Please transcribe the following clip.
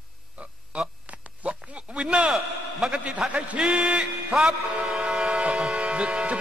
Winner มากาจิทาคาชิครับ จะ